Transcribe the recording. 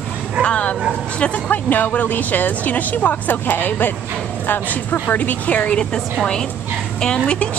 She doesn't quite know what a leash is. You know, she walks okay, but she'd prefer to be carried at this point. And we think